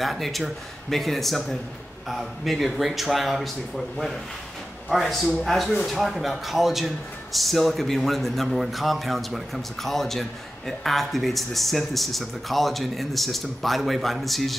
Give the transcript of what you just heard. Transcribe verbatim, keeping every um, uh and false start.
That nature, making it something, uh, maybe a great try, obviously, for the winter. All right, so as we were talking about collagen, silica being one of the number one compounds when it comes to collagen, it activates the synthesis of the collagen in the system. By the way, vitamin C is